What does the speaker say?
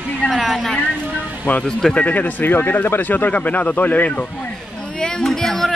para ganar. Bueno, tu estrategia te sirvió. ¿Qué tal te pareció todo el campeonato, todo el evento? Muy bien, muy bien.